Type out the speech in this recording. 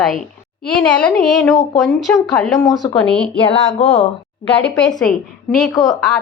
ఈ నెలని నువ్వు కొంచెం కళ్ళు మూసుకొని ఎలాగో గడిపేసేయి. నీకు ఆ.